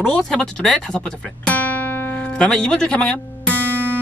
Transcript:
세 번째 줄에 다섯 번째 fret. 그 다음에 2번 줄 개방현.